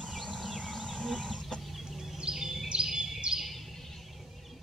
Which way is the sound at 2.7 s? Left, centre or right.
Centre.